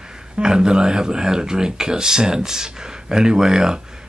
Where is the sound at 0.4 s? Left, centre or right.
Centre.